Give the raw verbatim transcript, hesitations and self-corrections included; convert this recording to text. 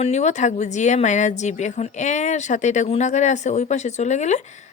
নিব, থাকবে জি এ minus G B. এখন এর সাথে এটা গুণাকারে আছে, ওই পাশে চলে গেলে।